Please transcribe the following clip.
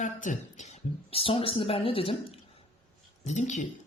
Yaptı. Sonrasında ben ne dedim? Dedim ki